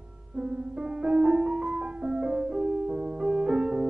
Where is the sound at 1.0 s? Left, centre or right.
Right.